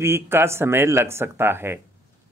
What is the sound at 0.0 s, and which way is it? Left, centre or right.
Speech, right.